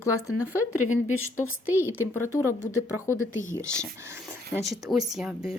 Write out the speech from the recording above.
Класти на фетр, він більш товстий і температура буде проходити гірше. Значить, ось я.